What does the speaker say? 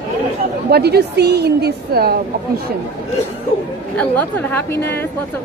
What did you see in this occasion? Lots of happiness, lots of